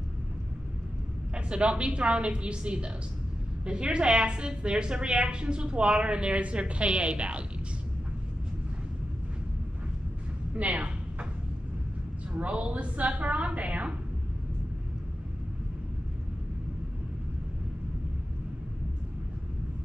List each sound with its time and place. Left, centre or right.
1.3 s a woman's voice: right
10.5 s a sound: right
12.3 s a woman's voice: right